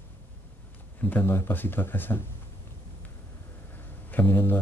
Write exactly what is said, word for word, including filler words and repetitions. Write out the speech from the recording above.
Entrando despacito a casa, caminando.